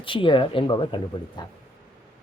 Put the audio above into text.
என்பவர் கண்டுபிடித்தார்.